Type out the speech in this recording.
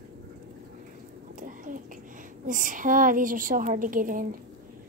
What the heck? These are so hard to get in.